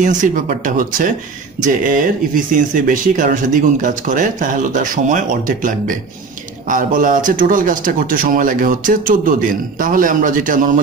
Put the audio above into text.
ইফিসিয়েন্সির ব্যাপারটা হচ্ছে যে এর ইফিসিয়েন্সি বেশি, কারণ সে দ্বিগুণ কাজ করে, তাহলে তার সময় অর্ধেক লাগবে। আর বলা আছে টোটাল কাজটা করতে সময় লাগে হচ্ছে 14 দিন। তাহলে আমরা যেটা নর্মালি